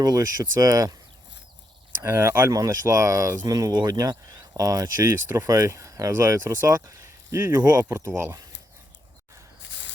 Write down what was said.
Виявилося, що це Альма знайшла з минулого дня чиїсь трофей заяць русак і його апортувала.